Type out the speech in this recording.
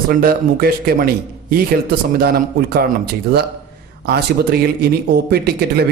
President Mukesh K മണി E health സംവിധാനം ഉദ്ഘാടനം ചെയ്തത്. ആശുപത്രിയിൽ ഇനി OP ticket.